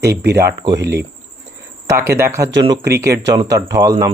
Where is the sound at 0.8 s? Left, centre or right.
Right.